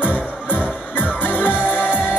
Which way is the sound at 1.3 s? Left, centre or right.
Left.